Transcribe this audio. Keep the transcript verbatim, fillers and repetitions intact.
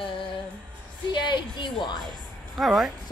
Um, C A D Y. All right.